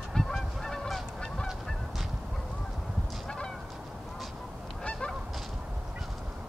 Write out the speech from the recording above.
(no speech)